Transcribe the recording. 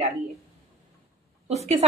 डालिए। उसके साथ।